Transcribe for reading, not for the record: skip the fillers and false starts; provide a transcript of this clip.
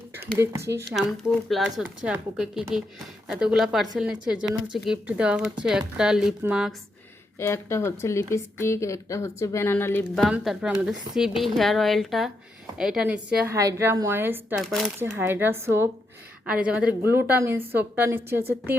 দিচ্ছি shampoo plus হচ্ছে আপুকে কি কি এতগুলা পার্সেল নিচ্ছে, এর জন্য হচ্ছে গিফট দেওয়া হচ্ছে। একটা লিপ মাস্ক, একটা হচ্ছে লিপস্টিক, একটা হচ্ছে banana lip balm, তারপর আমাদের সিবি হেয়ার অয়েলটা এটা নিচ্ছে হাইড্রা ময়েস্ট, তারপরে হচ্ছে হাইড্রা সোপ, আর এই যে আমাদের গ্লুটামিন সোপটা নিচ্ছে হচ্ছে।